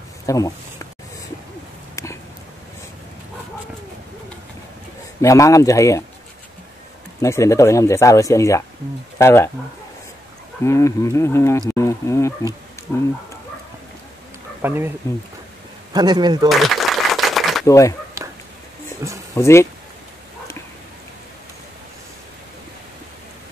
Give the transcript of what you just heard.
ꯆꯪꯉꯝꯃꯣ꯫ ꯃꯌꯥꯝ ꯃꯥ ꯉꯝꯗ꯭ꯔꯦ ꯍꯥꯏꯌꯦ꯫ ꯅꯪ ꯁꯤꯂꯤꯟꯗꯔ ꯇꯧꯔꯦ ꯉꯝꯗ꯭ꯔꯦ꯫ ꯆꯥꯔꯣꯏ ꯁꯤ ꯑꯅꯤꯁꯦ꯫ ꯆꯥꯔꯣꯏ? ꯄꯅꯤꯁꯃꯦꯟ ꯇꯣꯛꯑꯒꯦ꯫ ꯇꯣꯛꯑꯦ꯫ ꯍꯧꯖꯤꯛ꯫